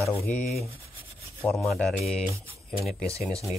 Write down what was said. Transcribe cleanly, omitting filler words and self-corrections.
Mempengaruhi forma dari unit PC ini sendiri.